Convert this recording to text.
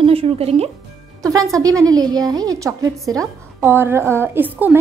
करना शुरू करेंगे। तो फ्रेंड्स, अभी मैंने ले लिया है ये चॉकलेट सिरप और इसको मैं